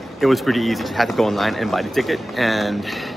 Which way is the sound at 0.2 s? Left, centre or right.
Centre.